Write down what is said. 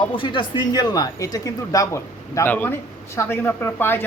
অবশ্যই এটা সিঙ্গেল না, এটা কিন্তু ডাবল। ডাবল মানে সাথে কিন্তু আপনারা পাই।